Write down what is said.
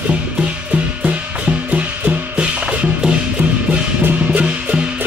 (no speech)